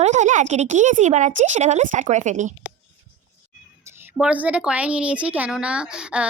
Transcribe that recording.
তাহলে আজকের কী রেসিপি বানাচ্ছি সেটা তাহলে স্টার্ট করে ফেলি। বড় সাইজের একটা কড়াই নিয়ে নিয়েছি, কেননা।